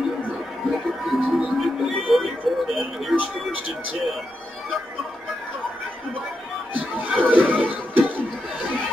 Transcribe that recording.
From the 34 now, here's 1st and 10.